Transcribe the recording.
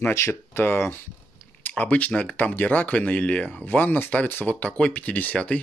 Значит, обычно там, где раковина или ванна, ставится вот такой 50-й.